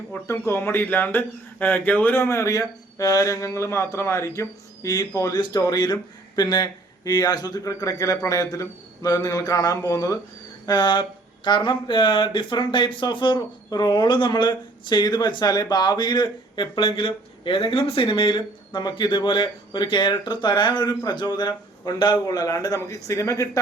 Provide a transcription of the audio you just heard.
ഒട്ടും കോമഡി ഇല്ലാണ്ട് ഗൗരവമേറിയ രംഗങ്ങൾ മാത്രമായിരിക്കും ഈ പോലീസ് സ്റ്റോറിയിലും പിന്നെ ഈ ആശുപത്രി കിടക്കലെ പ്രണയത്തിലും നിങ്ങൾ കാണാൻ പോകുന്നത്. കാരണം different types of role നമ്മൾ ചെയ്ത് വെച്ചാലേ ഭാവിയിൽ എപ്പോഴെങ്കിലും ഏതെങ്കിലും സിനിമയിലും നമുക്ക് ഇതുപോലെ ഒരു ക്യാരക്ടർ തരാനൊരു പ്രചോദനം ഉണ്ടാവുകയുള്ളൂ. അല്ലാണ്ട് നമുക്ക് സിനിമ കിട്ടാൻ.